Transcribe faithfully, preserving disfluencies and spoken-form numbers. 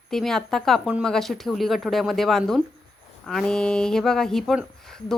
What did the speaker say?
ती मी आत्ता कापून मगाशी ठेवली गठोड्यामध्ये बांधून. आणि हे बघा, ही पण.